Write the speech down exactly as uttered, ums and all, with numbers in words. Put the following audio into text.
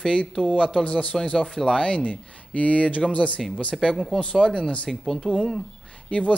Feito atualizações offline e, digamos assim, você pega um console na cinco ponto um e você